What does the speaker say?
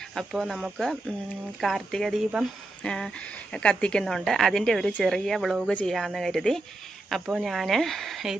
അപ്പോൾ നമുക്ക് കാർത്തിക ദീപം കത്തിക്കുന്നുണ്ട്, അതിന്റെ ഒരു ചെറിയ വ്ളോഗ് ചെയ്യാമെന്ന് കരുതി. അപ്പോൾ ഞാൻ ഈ